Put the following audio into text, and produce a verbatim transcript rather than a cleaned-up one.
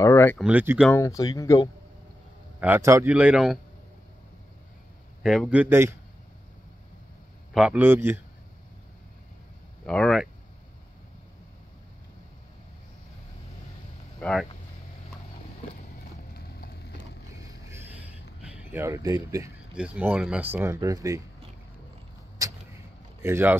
All right, I'm gonna let you go on so you can go. I'll talk to you later on. Have a good day. Pop love you. All right. All right. Y'all, the day today, this morning, my son's birthday. As y'all